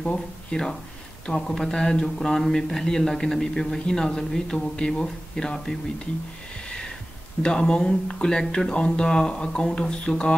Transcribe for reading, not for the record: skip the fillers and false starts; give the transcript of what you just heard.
Of Hira. तो आपको पता है, जो कुरान में पहली अल्लाह के नबी पे वही नाज़िल हुई, तो वो केव ऑफ हिरा पे हुई थी। The amount collected on the account of.